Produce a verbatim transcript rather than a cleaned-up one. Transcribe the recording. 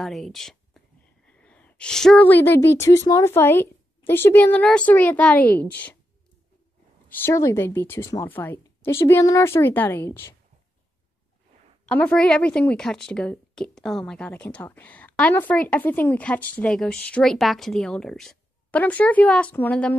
That age. Surely they'd be too small to fight. They should be in the nursery at that age. Surely they'd be too small to fight. They should be in the nursery at that age. I'm afraid everything we catch to go... Get, oh my god, I can't talk. I'm afraid everything we catch today goes straight back to the elders. But I'm sure if you asked one of them